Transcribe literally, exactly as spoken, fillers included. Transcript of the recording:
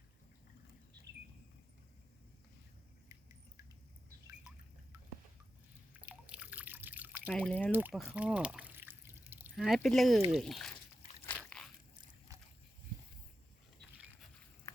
ไปแล้วลูกปลาข้อ หายไปเลย